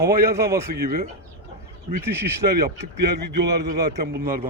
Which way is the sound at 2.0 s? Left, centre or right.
Centre.